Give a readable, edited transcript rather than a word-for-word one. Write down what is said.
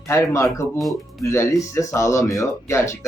Her marka bu güzelliği size sağlamıyor. Gerçekten.